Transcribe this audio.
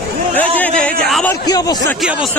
এই যে, এই যে, এই যে, আবার কি অবস্থা, কি অবস্থা।